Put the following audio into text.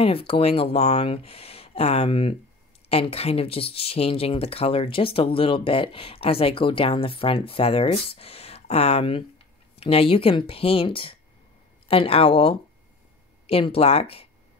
Kind of going along and kind of just changing the color just a little bit as I go down the front feathers. Now you can paint an owl in black.